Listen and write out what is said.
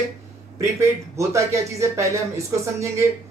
Prepaid होता क्या चीज है पहले हम इसको समझेंगे।